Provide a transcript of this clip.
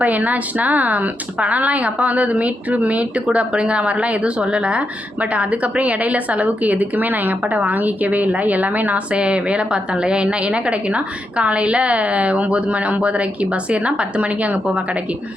இப்போ என்னாச்சுன்னா, பணம்லாம் எங்கள் அப்பா வந்து அது மீட்டு மீட்டு கொடு அப்படிங்கிற மாதிரிலாம் எதுவும் சொல்லலை. பட் அதுக்கப்புறம் இடையில செலவுக்கு எதுக்குமே நான் எங்கள் அப்பாட்ட வாங்கிக்கவே இல்லை. எல்லாமே நான் வேலை பார்த்தேன் இல்லையா? என்ன என்ன கிடைக்குன்னா, காலையில் 9 மணி 9:30க்கு பஸ் ஏறினா 10 மணிக்கு அங்கே போவேன் கடைக்கு.